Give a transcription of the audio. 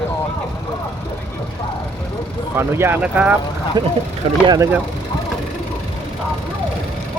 ขออนุญาตนะครับ ขออนุญาตนะครับ